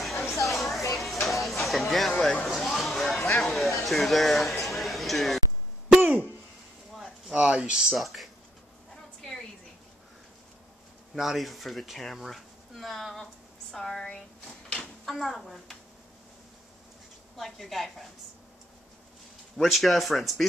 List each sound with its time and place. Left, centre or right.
0.0 s a sound: centre
5.9 s throat clearing: right
6.9 s a sound: centre
7.3 s speech: centre
7.9 s speech: centre
8.9 s a sound: centre
11.1 s speech: centre
15.0 s speech: centre
17.4 s speech: centre
19.5 s speech: centre